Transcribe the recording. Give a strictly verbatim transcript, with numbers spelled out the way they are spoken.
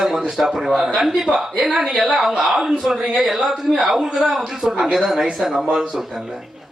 வந்து ஸ்டாப் பண்ணி வாங்க. கண்டிப்பா. ஏன்னா நீங்க எல்லாம் அவங்க ஆளுன்னு சொல்றீங்க, எல்லாத்துக்குமே அவங்களுக்கு தான் வக்கீல் சொல்றீங்க. அங்கதான் நைஸா நம்மால்னு சொல்லிட்டேன்ல.